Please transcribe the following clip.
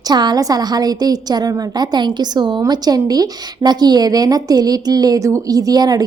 చాలా సలహాలు అయితే ఇచ్చారనమాట. Thank you so much అండి. నాకు ఏదైనా తెలియట్లేదు ఇది అని.